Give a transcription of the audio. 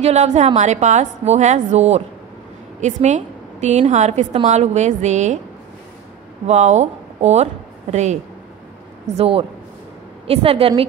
जो लफ्ज़ है हमारे पास वो है ज़ोर। इसमें 3 हर्फ इस्तेमाल हुए, ज़े, वाओ और रे, ज़ोर। इस सरगर्मी।